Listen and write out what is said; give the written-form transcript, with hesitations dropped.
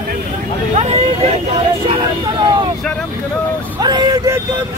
अरे ईडी तुम शर्म करो, शर्म करो। अरे ईडी तुम।